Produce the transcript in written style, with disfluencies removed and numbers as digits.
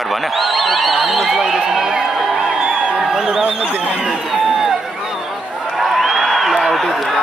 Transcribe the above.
भन्यो। मैले राम्रो देखाएन। आउटै।